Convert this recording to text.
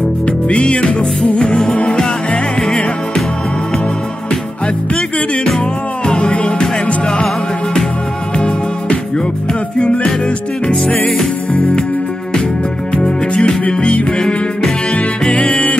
Being the fool I am, I figured in all your plans, darling. Your perfume letters didn't say that you'd be leaving.